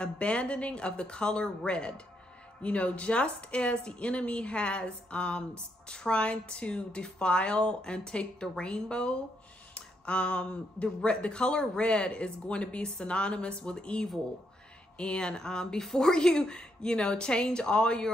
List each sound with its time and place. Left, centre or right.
0.0 s speech: left